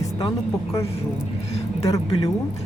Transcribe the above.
Дістану, покажу. Дарблю.